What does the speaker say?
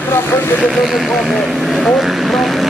Framför sekunder kvar. Und.